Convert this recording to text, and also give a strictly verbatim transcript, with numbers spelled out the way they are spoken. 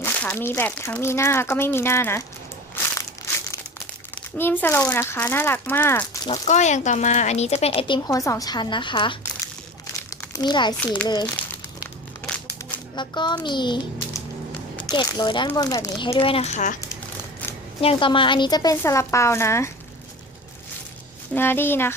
นะคะ มีแบบทั้งมีหน้าแล้วก็ไม่มีหน้านะ นิ่ม slow นะคะ น่ารักมาก แล้วก็อย่างต่อมาอันนี้จะเป็นไอติมโคนสองชั้นนะคะ มีหลายสีเลย แล้วก็มีเกล็ดโรยด้านบนแบบนี้ให้ด้วยนะคะ อย่างต่อมาอันนี้จะเป็นซาลาเปานะ เนื้อดีนะ